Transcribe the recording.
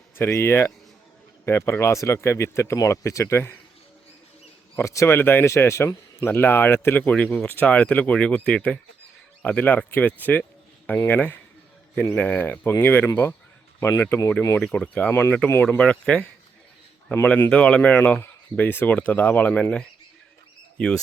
ചെറിയ പേപ്പർ ഗ്ലാസ്സിലൊക്കെ വിത്തിട്ട് മുളപ്പിച്ചിട്ട് കുറച്ച് വലുതായതിന് ശേഷം നല്ല ആഴത്തിൽ കുറച്ച് ആഴത്തിൽ കുഴി കുത്തിയിട്ട് അതിലിറക്കി വെച്ച് അങ്ങനെ പിന്നെ പൊങ്ങി വരുമ്പോൾ മണ്ണിട്ട് മൂടി മൂടി കൊടുക്കുക. ആ മണ്ണിട്ട് മൂടുമ്പോഴൊക്കെ നമ്മളെന്ത് വളമേണോ ബേസ് കൊടുത്തത് ആ വളം തന്നെ യൂസ്.